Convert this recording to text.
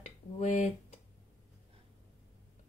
With.